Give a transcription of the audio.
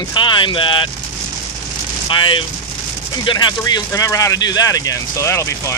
Time that I'm gonna have to remember how to do that again, so that'll be fun.